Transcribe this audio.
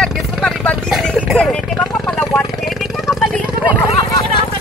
Gusto pa rin ba dili? Di ba papalawan? Hindi ka kabalik.